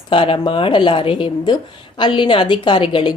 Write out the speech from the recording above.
ಮಾಡಲಾರೆ ಎಂದು ಅಲ್ಲಿನ ಅಧಿಕಾರಿಗಳಿಗೆ.